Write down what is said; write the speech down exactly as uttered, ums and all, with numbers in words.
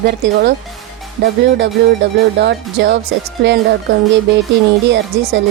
ಅಭ್ಯರ್ಥಿಗಳು W W W dot jobs explain dot ಕಾಮ್ಗೆ ಭೇಟಿ ನೀಡಿ ಅರ್ಜಿ ಸಲ್ಲಿಸಿ.